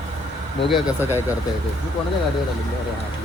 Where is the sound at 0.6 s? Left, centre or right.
Centre.